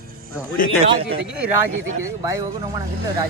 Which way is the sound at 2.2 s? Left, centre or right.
Centre.